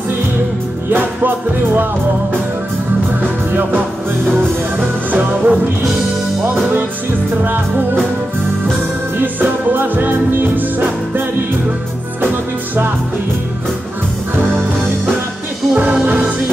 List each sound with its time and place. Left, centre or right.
0.9 s music: right
3.2 s music: right
7.4 s music: right
9.2 s music: right
15.7 s music: right